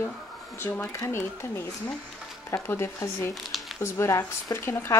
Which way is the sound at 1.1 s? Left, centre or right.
Left.